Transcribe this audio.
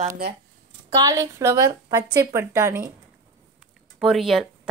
வாங்க. காலிஃப்ளவர் பச்சை பட்டாணி பொரியல்.